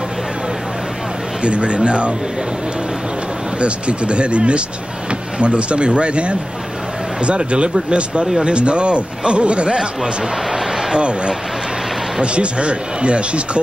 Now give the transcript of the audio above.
Getting ready now. Best kick to the head, he missed. One to the stomach, right hand. Was that a deliberate miss, buddy, on his part? No. Oh, look at that. That wasn't. Oh, well. Well, she's hurt. Yeah, she's cold.